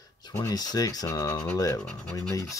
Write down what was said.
26 and an 11. We need